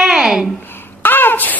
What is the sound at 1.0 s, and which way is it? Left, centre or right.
Babbling, left.